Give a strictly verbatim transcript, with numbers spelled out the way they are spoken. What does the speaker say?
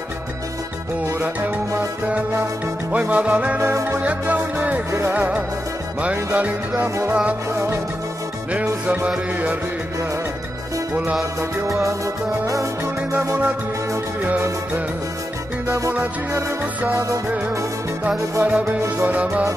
Pura é uma tela, oi Madalena é mulher tão negra, mãe da linda mulata, Neuza Maria Rita. Mulata que eu amo tanto, linda mulatinha, eu te amo tanto, linda mulatinha remoçada meu, tá de parabéns, dona.